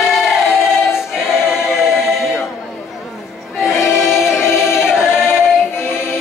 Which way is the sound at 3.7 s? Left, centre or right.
Left.